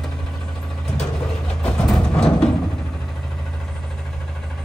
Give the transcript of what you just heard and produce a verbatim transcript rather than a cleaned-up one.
(no speech)